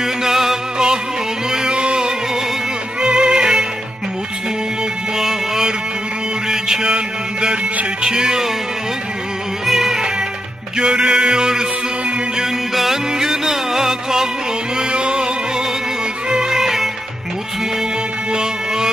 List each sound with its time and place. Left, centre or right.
0.0 s music: centre
1.5 s a sound: right
3.0 s music: centre
5.1 s music: centre
6.5 s mantra: centre
8.0 s music: centre
9.7 s music: centre
10.8 s music: right
12.7 s music: centre
14.8 s music: right
16.3 s music: centre
18.3 s a sound: centre